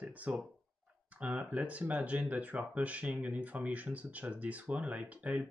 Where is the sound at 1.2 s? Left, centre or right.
Right.